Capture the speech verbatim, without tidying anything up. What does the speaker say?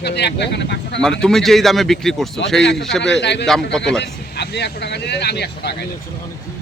মানে তুমি যেই দামে বিক্রি করছো সেই হিসেবে দাম কত লাগছে? আপনি একশো টাকা দিলেন, আমি একশো টাকা দিলাম।